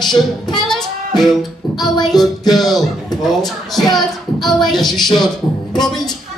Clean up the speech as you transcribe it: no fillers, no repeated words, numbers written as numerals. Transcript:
Helen. Will. Always. Good girl. Paul. Should. Always. Yes, you should. Robbie.